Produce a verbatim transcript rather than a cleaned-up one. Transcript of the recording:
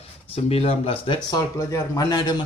sembilan belas. That's all, pelajar. Mana ada.